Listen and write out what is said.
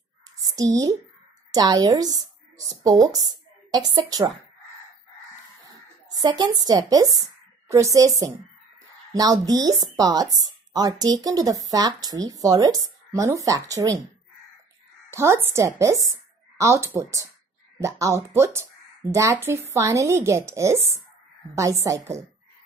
steel, tires, spokes, etc. Second step is processing. Now these parts are taken to the factory for its manufacturing. Third step is output. The output that we finally get is bicycle.